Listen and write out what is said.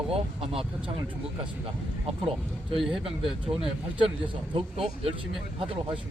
아마 표창을 준 것 같습니다. 앞으로 저희 해병대 존의 발전을 위해서 더욱더 열심히 하도록 하겠습니다.